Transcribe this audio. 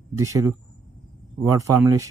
దిశలు, word formulation.